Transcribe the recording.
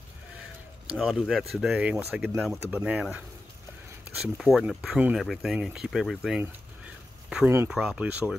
I'll do that today once I get done with the banana. It's important to prune everything and keep everything pruned properly so it